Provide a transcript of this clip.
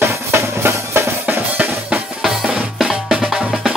(no speech)